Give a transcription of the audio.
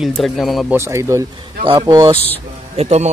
Drag na mga boss idol. Tapos ito mga